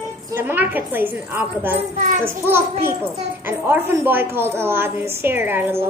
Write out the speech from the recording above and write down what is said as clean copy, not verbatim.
The marketplace in Agrabah was full of people. An orphan boy called Aladdin stared at a